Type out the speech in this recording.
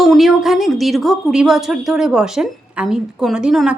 উনি ওখানে দীর্ঘ 20 বছর ধরে বসেন। আমি কোনোদিন ওনাকে